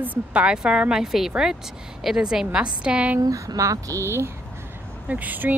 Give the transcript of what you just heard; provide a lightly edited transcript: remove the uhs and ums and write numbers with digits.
Is by far my favorite. It is a Mustang Mach-E. Extremely